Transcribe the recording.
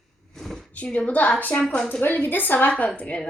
Şimdi bu da akşam kontrolü, bir de sabah kontrolü.